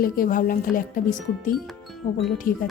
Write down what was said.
ছেলেকে ভাবলাম তাহলে একটা বিস্কুট দিই, ও বললো ঠিক আছে।